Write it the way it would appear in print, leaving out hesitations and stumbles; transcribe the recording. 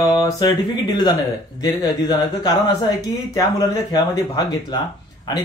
Certificate दिलं जाणार आहे. तर कारण असं आहे की त्या मुलाने त्या खेळामध्ये भाग घेतला आणि.